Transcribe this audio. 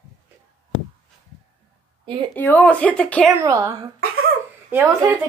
You almost hit the camera. You almost hit the